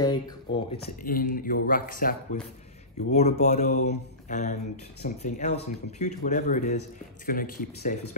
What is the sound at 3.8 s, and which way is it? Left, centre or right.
Mantra, left.